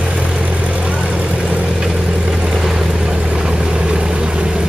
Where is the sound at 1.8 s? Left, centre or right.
Centre.